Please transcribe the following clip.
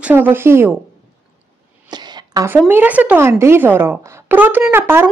Ξενοδοχείου. Αφού μοίρασε το αντίδωρο, πρότεινε να πάρουν